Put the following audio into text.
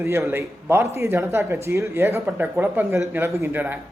தெரியவில்லை. பாரதிய ஜனதா கட்சியில் ஏகப்பட்ட குழப்பங்கள் நிலவுகின்றன.